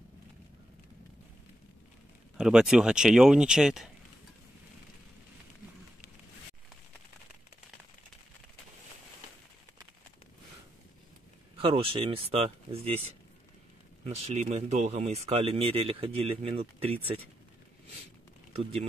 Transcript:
Рыбацюга чаевничает. Хорошие места здесь нашли мы. Долго мы искали, мерили, ходили минут 30. Тут, где мы